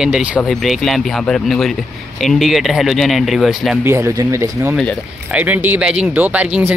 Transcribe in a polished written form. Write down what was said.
अंदर इसका भाई ब्रेक लैंप, यहाँ पर अपने को indicator halogen and reverse lamp भी हेलोजन में देखने को मिल जाता है। i20 की बैजिंग, दो पार्किंग।